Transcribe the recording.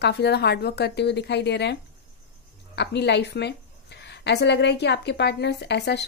काफ़ी ज़्यादा हार्डवर्क करते हुए दिखाई दे रहे हैं अपनी लाइफ में। ऐसा लग रहा है कि आपके पार्टनर्स ऐसा